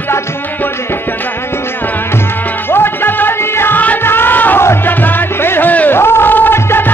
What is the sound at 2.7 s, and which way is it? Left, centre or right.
Music, left.